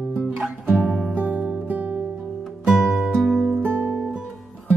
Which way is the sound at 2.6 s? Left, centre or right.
Centre.